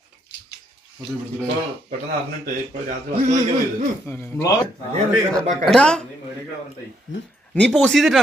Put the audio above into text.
പെട്ടെന്ന് അറിഞ്ഞിട്ട് ഇപ്പൊ രാത്രി 10 മണിക്കാ പോയത്. എടാ, നീ പോസ്റ്റ് ചെയ്തിട്ടാ.